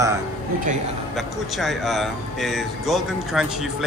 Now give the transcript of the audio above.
Kucai. The kucai is golden crunchy.